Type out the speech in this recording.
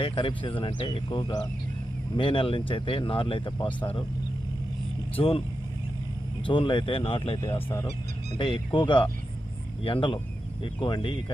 Kharif season అంటే ఎక్కువగా మే నెల నుంచి అయితే నార్లు అయితే పోస్తారు. జూన్లో అయితే నాట్లు అయితే వేస్తారు. అంటే ఎక్కువగా ఎండలు ఎక్కువ అండి. ఈ.